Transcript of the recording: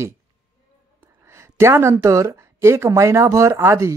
त्यानंतर एक महिनाभर आधी.